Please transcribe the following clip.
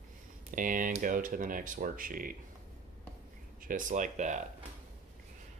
And go to the next worksheet. Just like that.